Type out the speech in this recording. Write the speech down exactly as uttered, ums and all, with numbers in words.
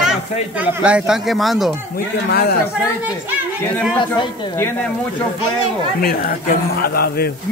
Aceite, la Las están quemando. Muy quemadas. Aceite. Tiene mucho, tiene mucho fuego. Mira, quemada, ve.